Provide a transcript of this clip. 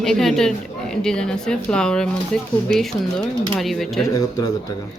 এখানে একটা ডিজাইন আছে ফ্লাওয়ারের মধ্যে, খুবই সুন্দর, ভারী ওয়েটের। 71,000 টাকা।